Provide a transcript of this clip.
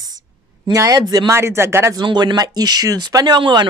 Nyaya dzemari dzagara dzinongova nemaissues. Pane vamwe vanhu.